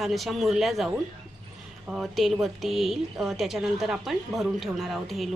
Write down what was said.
छान अशा मुरल्या जाऊन तेल वरती येईल. त्याच्यानंतर आपण भरून ठेवणार आहोत हे.